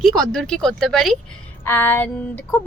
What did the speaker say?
কি কতদূর কি করতে পারি। অ্যান্ড খুব।